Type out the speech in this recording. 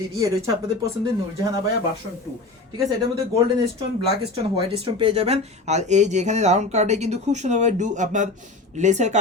এটা হচ্ছে আপনাদের পছন্দের নূরজাহান আবায়া ভার্সন 2, ঠিক আছে? এটার মধ্যে golden stone, black stone, white stone পেয়ে যাবেন। আর এই যে এখানে রাউন্ড কার্ডে কিন্তু খুব সুন্দরভাবে আপনার লেসের।